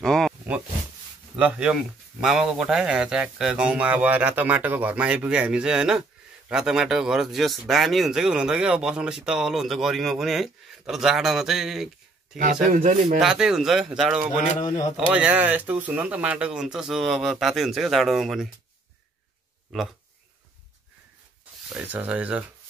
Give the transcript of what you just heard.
म ल यो मामाको कोठा है, यहाँ चाहिँ गाउँमा अब रातो माटोको घरमा आइपुग्यो हामी चाहिँ होइन। रातो माटोको घर जस दामी हुन्छ कि हुन त कि अब बस्नुलाई शीतलो हुन्छ गर्मीमा पनि है, तर जाडोमा चाहिँ ठिकै छ, हुन्छ नि, तातै हुन्छ जाडोमा पनि। अब यहाँ यस्तो उस हुन्न नि त, माटोको हुन्छ, सो अब तातै हुन्छ क्या जाडोमा पनि। ल सही छ सही छ।